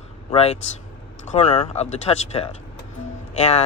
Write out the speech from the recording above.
right corner of the touchpad. And